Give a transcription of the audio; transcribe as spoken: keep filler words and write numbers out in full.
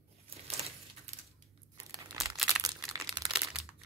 (no speech)